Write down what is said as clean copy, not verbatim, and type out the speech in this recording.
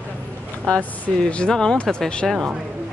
Ah, c'est généralement très très cher. Hein.